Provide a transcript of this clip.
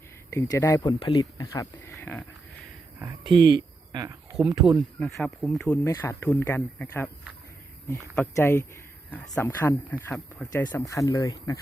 ถึงจะได้ผลผลิตนะครับ ที่ คุ้มทุนนะครับ คุ้มทุนไม่ขาดทุนกันนะครับ นี่ปัจจัย สำคัญนะครับ ปัจจัยสำคัญเลยนะ